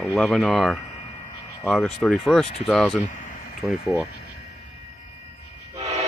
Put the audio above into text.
11R, August 31st, 2024.